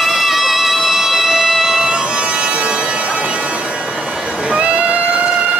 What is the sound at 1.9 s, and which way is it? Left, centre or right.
Bagpipes, right.